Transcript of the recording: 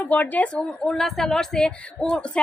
Gorgeous ওড়না, সালোয়ার।